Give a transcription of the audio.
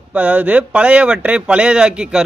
அதாவது பழையவற்றை பழையதாக்கி.